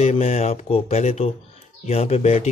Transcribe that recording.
मैं आपको पहले तो यहाँ पे बैटरी।